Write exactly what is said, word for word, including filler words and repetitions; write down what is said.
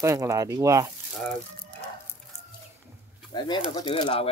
Có là đi qua. Ờ. bảy mét rồi có chữ L.